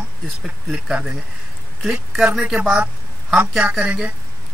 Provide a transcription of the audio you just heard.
इस पर क्लिक कर देंगे। क्लिक करने के बाद हम क्या करेंगे,